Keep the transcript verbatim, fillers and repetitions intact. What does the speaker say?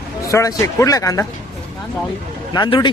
सोळाशे. कुठला कांदा? नांदुर्डी.